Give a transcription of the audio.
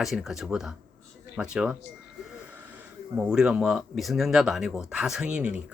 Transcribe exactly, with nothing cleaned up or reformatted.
아시니까 저보다. 맞죠? 뭐 우리가 뭐 미성년자도 아니고 다 성인이니까.